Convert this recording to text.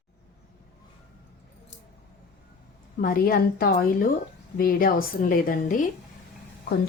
మరీ అంత ఆయిల్ వేడి అవసరం లేదండి. కొంచెం.